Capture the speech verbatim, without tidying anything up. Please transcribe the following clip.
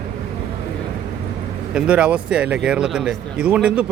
എന്തൊരവസ്ഥയല്ലേ കേരളത്തിന്റെ. ഇതുകൊണ്ട് എന്ത്.